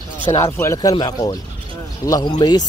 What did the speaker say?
باش نعرفوا على كان معقول. اللهم يسر.